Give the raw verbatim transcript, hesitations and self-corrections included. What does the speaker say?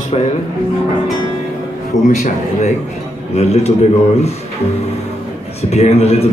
Spelen. Voor Michel en ik. De Little Big Horns. Ze Pierre en de Little.